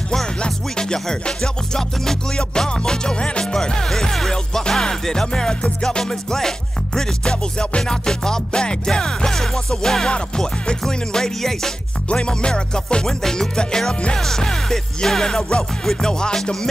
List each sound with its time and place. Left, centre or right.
0.4 s music: centre
10.1 s music: left
12.1 s music: left